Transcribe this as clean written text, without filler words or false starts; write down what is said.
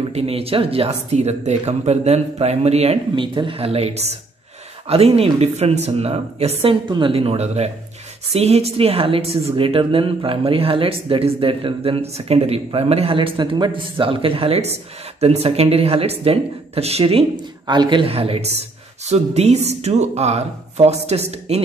Nature ಜಾಸ್ತಿ ಇರುತ್ತೆ compare than primary and methyl halides. ಅದೇ ನೀವು ಡಿಫ್ರೆನ್ಸನ್ನು SN2ನಲ್ಲಿ ನೋಡಿದ್ರೆ CH3 halides is greater than primary halides, that is greater than secondary. Primary halides nothing but this is alkyl halides, then secondary halides, then tertiary alkyl halides. So these two are fastest in.